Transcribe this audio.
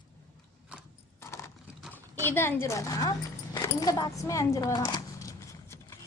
இது 5 ரூபா தான். இந்த பாக்ஸுமே 5 ரூபா தான்.